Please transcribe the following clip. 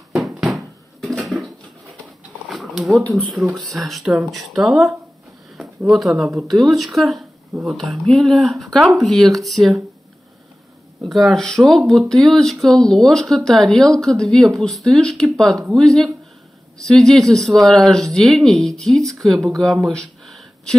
Вот инструкция, что я вам читала. Вот она, бутылочка. Вот Амелия. В комплекте. Горшок, бутылочка, ложка, тарелка, две пустышки, подгузник, свидетельство о рождении, етицкая богомышь.